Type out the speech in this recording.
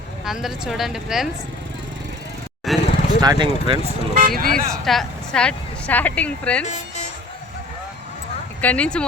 అందరూ చూడండి friends. Starting friends. ఇది స్టార్టింగ్ ఫ్రెండ్స్. ఇక్కడ నుంచి.